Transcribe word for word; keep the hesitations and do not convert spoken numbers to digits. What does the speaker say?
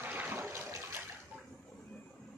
(no speech)